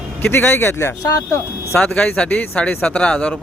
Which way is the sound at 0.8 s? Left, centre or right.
Left.